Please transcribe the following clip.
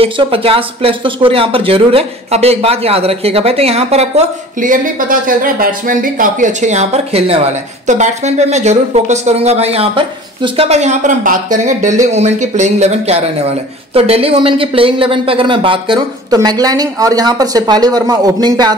150 plus तो score यहाँ पर जरूर है। अब एक बात याद रखिएगा भाई, तो यहाँ पर आपको क्लियरली पता चल रहा है बैट्समैन भी काफी अच्छे यहाँ पर खेलने वाले हैं, तो बैट्समैन पे मैं जरूर फोकस करूंगा भाई यहाँ पर। उसके बाद यहाँ पर हम बात करेंगे दिल्ली वुमेन की प्लेइंग 11 क्या रहने वाले हैं। तो दिल्ली वुमेन की प्लेइंग 11 पे अगर मैं बात करूं तो मेग लैनिंग और यहाँ पर शेफाली वर्मा ओपनिंग पे।